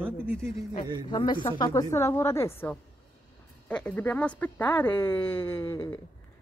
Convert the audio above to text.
Sono messa a fare questo lavoro adesso. E dobbiamo aspettare.